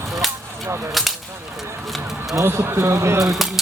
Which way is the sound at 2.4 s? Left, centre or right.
Right.